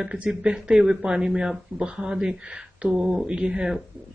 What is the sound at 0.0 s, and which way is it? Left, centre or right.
Speech, centre.